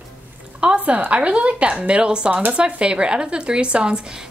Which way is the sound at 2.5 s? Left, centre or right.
Right.